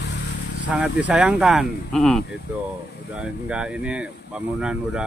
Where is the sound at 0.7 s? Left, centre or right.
Centre.